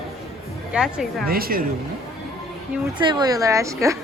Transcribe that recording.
Gerçekten. Ne işe yarıyor bunlar? Yumurtayı boyuyorlar aşkım.